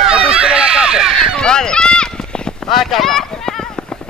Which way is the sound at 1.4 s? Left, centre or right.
Centre.